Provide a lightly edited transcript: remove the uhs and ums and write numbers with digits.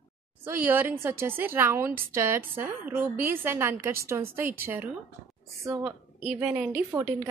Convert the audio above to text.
So ear rings వచ్చేసి round studs, rubies and uncut స్టోన్స్తో ఇచ్చారు. So ఇవేనండి 14.